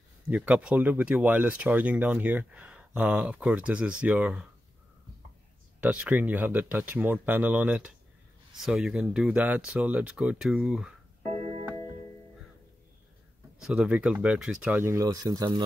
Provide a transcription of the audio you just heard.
Your cup holder with your wireless charging down here. Of course, this is your touchscreen. You have the touch mode panel on it, so you can do that. So let's go to, so the vehicle battery is charging low since I'm